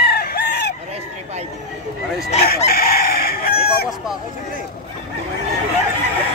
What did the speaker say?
Pares 3-5. Pares 3-5. May bawas pa ako, siyempre.